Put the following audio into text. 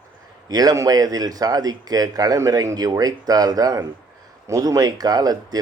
இளம் வயதில் சாதிக்க களமிறங்கி உழைத்தால்தான் முதுமை காலத்தில்.